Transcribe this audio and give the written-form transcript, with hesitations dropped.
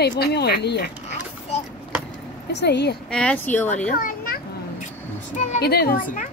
Pammi oily है, ये सही है। ऐ सी वाली ना। इधर।